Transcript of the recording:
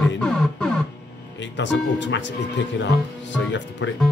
in, it doesn't automatically pick it up. So you have to put it